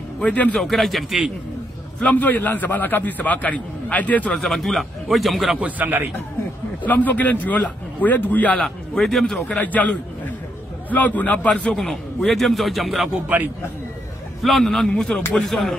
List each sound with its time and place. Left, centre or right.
0.2 s a man's voice: centre
0.6 s a man's voice: centre
2.0 s a man's voice: left
4.4 s a man's voice: centre
5.6 s a man's voice: right
6.8 s a man's voice: left
8.6 s a man's voice: centre
9.6 s a man's voice: left
10.9 s a man's voice: left; by 13.1 s centre
14.4 s a man's voice: centre